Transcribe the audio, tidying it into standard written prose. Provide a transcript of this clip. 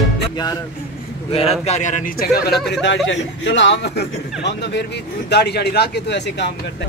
यार गैरत कर यार, नीचे का भला तेरी दाढ़ी शाड़ी। चलो हम तो फिर भी तू दाढ़ी शाड़ी रख के तू ऐसे काम करता है।